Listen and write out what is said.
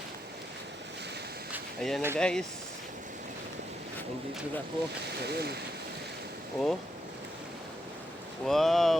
Ayan na guys. Nandito na ako. Ayun. Oh. Wow.